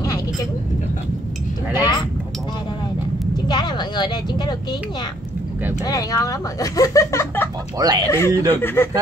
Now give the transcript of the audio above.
Này cái trứng. Trứng cá. Đây đây đây nè. Trứng cá này mọi người, đây là trứng cá đầu kiến nha. Ok. Cái này ngon lắm mọi người. Bỏ lẹ đi đừng.